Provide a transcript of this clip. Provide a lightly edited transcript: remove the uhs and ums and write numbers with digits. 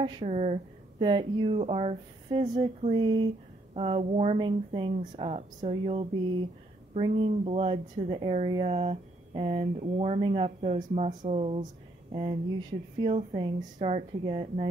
Pressure that you are physically warming things up. So you'll be bringing blood to the area and warming up those muscles, and you should feel things start to get nice.